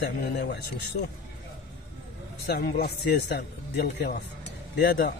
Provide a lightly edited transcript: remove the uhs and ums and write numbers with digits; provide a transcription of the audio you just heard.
استعمل هنا واحد، شفتوه استعمل بلاصة ديال الكيلاس. لهذا.